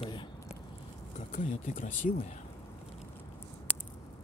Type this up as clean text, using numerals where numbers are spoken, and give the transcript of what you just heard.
Какая ты красивая.